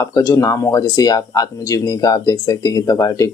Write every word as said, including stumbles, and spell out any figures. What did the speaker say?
आपका जो नाम होगा, जैसे आप आत्मजीवनी का आप देख सकते हैं the biotic.